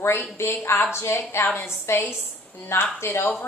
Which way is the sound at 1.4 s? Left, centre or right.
Left.